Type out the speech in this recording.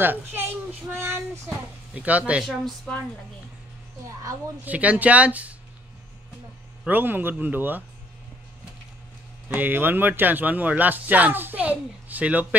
Change my answer. Ikaw, te. Mushroom spawn lagi. Yeah, I won't change. Second chance. Wrong man gud mong duwa. Eh, one more chance, one more last chance. Cellophane. Cellophane.